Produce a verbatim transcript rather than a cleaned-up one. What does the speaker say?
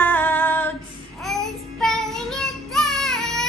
It's burning it down.